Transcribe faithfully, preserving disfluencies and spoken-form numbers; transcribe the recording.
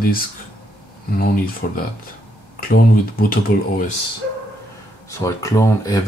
Disk, no need for that. Clone with bootable O S. So I clone everything.